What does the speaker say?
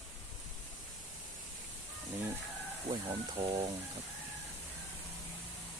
อันนี้กล้วยหอมทองครับ